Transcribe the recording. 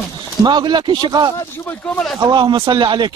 ما أقول لك الشقاء. شوف الكومة. اللهم صل عليك.